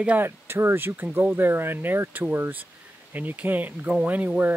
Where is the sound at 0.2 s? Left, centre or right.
Right.